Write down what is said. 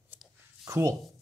Cool.